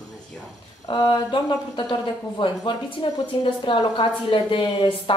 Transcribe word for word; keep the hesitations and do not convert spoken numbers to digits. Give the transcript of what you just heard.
Bună ziua! Doamna purtător de cuvânt, vorbiți-ne puțin despre alocațiile de stat.